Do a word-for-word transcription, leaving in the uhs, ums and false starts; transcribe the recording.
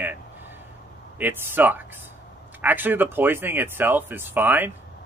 It sucks. Actually, the poisoning itself is fine.